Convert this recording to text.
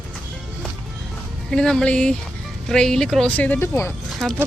ഇനി നമ്മൾ ഈ റെയിൽ ക്രോസ് ചെയ്തിട്ട് പോകണം. അപ്പോൾ.